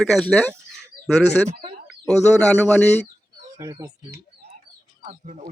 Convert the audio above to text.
কাতলে ধরেছেন, ওজন আনুমানিক। 5.5।